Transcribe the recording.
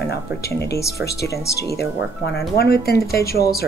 Opportunities for students to either work one-on-one with individuals or